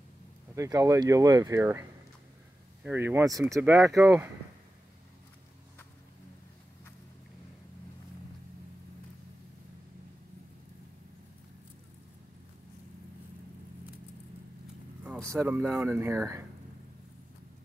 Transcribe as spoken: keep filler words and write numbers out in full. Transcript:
I think I'll let you live here. Here, you want some tobacco? I'll set them down in here.